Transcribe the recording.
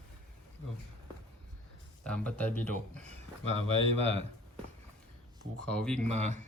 ตามพระไตรปิฎก ว่าไว้ว่า ภูเขาวิ่งมา